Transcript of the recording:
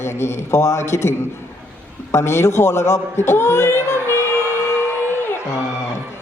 อย่างนี้ เพราะว่าคิดถึง มามีทุกคนแล้วก็คิดถึงเพื่อน ใช่